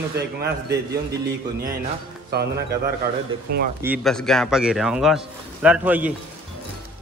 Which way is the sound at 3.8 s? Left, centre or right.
Centre.